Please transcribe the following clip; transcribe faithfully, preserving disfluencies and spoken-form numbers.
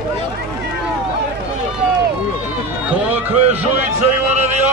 Kakve žujice ima navijača.